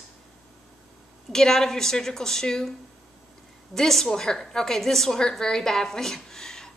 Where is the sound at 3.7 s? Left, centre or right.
Centre.